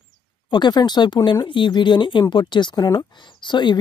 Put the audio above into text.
Okay friends, so ఇప్పుడు నేను ఈ వీడియోని ఇంపోర్ట్ చేసుకున్నాను. సో ఈ